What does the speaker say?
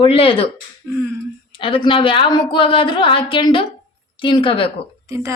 ಒಳ್ಳೆಯದು. ಅದಕ್ಕೆ ನಾವು ಯಾವ ಮುಖವಾಗಾದರೂ ಹಾಕ್ಕೊಂಡು ತಿನ್ಕೋಬೇಕು. ತಿಂತಾ.